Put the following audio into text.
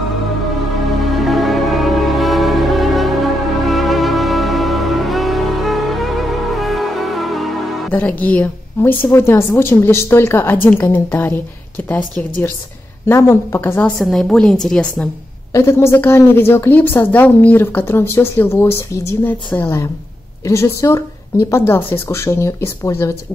Дорогие, мы сегодня озвучим лишь только один комментарий китайских дирс. Нам он показался наиболее интересным. Этот музыкальный видеоклип создал мир, в котором все слилось в единое целое. Режиссер не поддался искушению использовать